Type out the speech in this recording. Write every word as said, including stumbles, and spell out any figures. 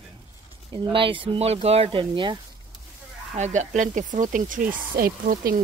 In my small garden, yeah. I got plenty fruiting trees, a fruiting.